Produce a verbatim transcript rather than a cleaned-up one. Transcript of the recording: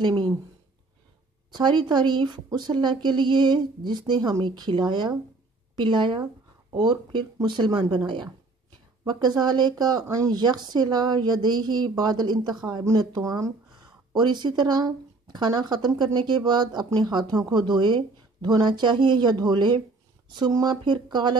सारी तारीफ़ उस अल्लाह के लिए जिसने हमें खिलाया, पिलाया और फिर मुसलमान बनाया। वकज़ालिका अन यग़सिला यदैहि बादल इंतहा मिन तआम, और इसी तरह खाना ख़त्म करने के बाद अपने हाथों को धोए, धोना चाहिए या धो ले। सुम्मा फिर काला।